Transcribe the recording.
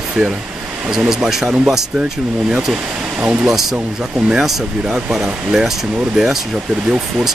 Feira. As ondas baixaram bastante no momento, a ondulação já começa a virar para leste e nordeste, já perdeu força.